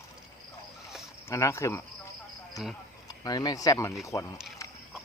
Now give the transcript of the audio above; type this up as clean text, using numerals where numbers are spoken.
อันนั้นเค็มอ่ะ มันไม่แซ่บเหมือนอีกขวดนึง